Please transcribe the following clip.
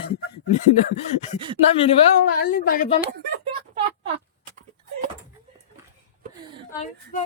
Na mini ba, ali ta ke tala.